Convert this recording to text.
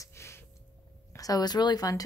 So it was really fun to